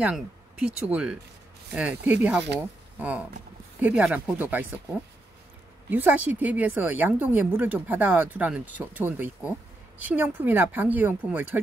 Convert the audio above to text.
비축을 대비하고 대비하라는 보도가 있었고, 유사시 대비해서 양동이에 물을 좀 받아두라는 조언도 있고, 식료품이나 방지용품을